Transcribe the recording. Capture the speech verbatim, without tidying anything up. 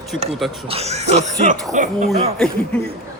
Чеку, так що сосіть хуй.